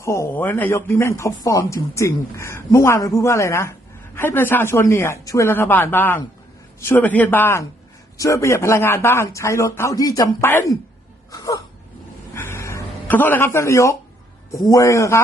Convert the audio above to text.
โหนายกนี่แม่ง top form จริง ๆ เมื่อวานมันพูดว่าอะไรนะ ให้ประชาชนเนี่ย ช่วยรัฐบาลบ้าง ช่วยประเทศบ้าง ช่วยประหยัดพลังงานบ้าง ใช้รถเท่าที่จำเป็น ขอโทษนะครับท่านนายกคุยเหรอครับ